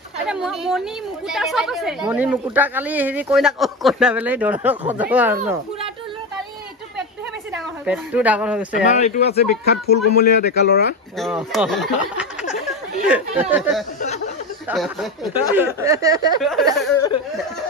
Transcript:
মণি মুকুতা চব আছে। মণি মুকুতা কালি হেৰি কইনাক কইনা পেলাই দৰা সজাব আৰু ন। খুৰাটো কালি এইটো পেটটোহে বেছি ডাঙৰ হৈ। পেটটো ডাঙৰ হৈ গৈছে। আমাৰ এইটো আছে বিখ্যাত ফুল কোমলীয়া ডেকা ল'ৰা।